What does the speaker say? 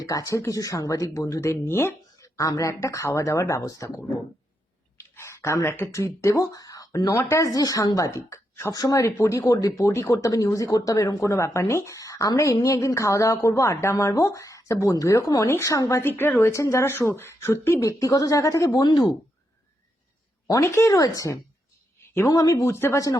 কাছের কিছু সাংবাদিক বন্ধুদের নিয়ে আমরা একটা খাওয়া দাওয়ার ব্যবস্থা করব। আমরা একটা ট্রিট দেব। Not as যে সাংবাদিক সবসময় রিপোর্টই করতে হবে, নিউজই করতে হবে, এরকম কোনো ব্যাপার নেই। আমরা এমনি একদিন খাওয়া দাওয়া করবো, আড্ডা মারবো। বন্ধু, এরকম অনেক সাংবাদিকরা রয়েছেন যারা সত্যি ব্যক্তিগত জায়গা থেকে বন্ধু, অনেকেই রয়েছে। এবং আমি বুঝতে পারছি না।